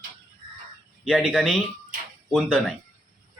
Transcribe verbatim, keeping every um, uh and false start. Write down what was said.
या ठिकाणी कोणतं नाही.